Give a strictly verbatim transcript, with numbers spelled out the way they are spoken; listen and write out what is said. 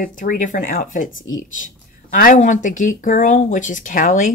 Three different outfits each. I want the geek girl, which is Callie.